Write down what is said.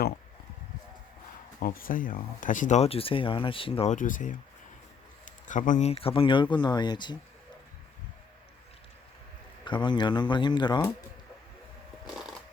없어요. 다시 넣어주세요. 하나씩 넣어주세요. 가방 열고 넣어야지. 가방 여는 건 힘들어?